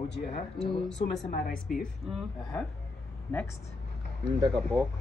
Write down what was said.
Uji, aha. So umesema rice beef. Aha. Next. Mimi nataka pork.